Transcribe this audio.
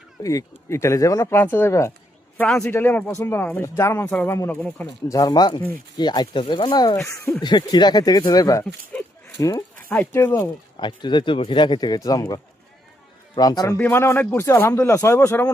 Italy যাবে না ফ্রান্সে যাবে? ফ্রান্স ইটালি আমার পছন্দ না, আমি জার্মান ছাড়া যাবো না কোনোখানে। জার্মান কি আইতে যাবে না খিরা খাইতে খাইতে যাবা? হুম। হাইটে যাবো। আইতে যাইতে হবে, খিরা খাইতে খাইতে যাম গা ফ্রান্স। কারণ বিমানে অনেক ঘুরছি আলহামদুলিল্লাহ, 6 বছর।